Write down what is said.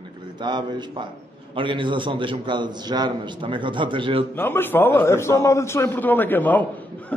Inacreditáveis, pá. A organização deixa um bocado a desejar, mas também com tanta gente. Não, mas fala, é só malta de só em Portugal é que é mau.